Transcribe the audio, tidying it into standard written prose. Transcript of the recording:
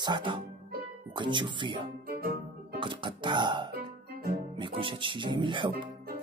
ببساطة وكتشوف فيها وكتبقى تضحك، ما يكونش هادشي جاي من الحب.